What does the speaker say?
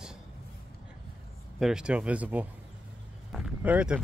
That are still visible. All right, the